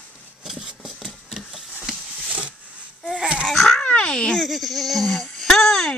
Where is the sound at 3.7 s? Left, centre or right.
Left.